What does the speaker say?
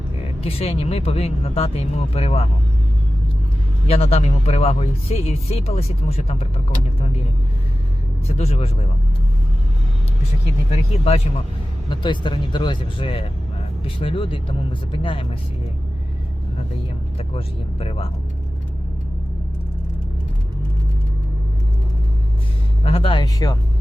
Кишені, ми повинні надати йому перевагу. Я надам йому перевагу і в цій полосі, тому що там припарковані автомобілі. Це дуже важливо. Пішохідний перехід, бачимо, на той стороні дорозі вже пішли люди, тому ми зупиняємось і надаємо також їм перевагу. Нагадаю, що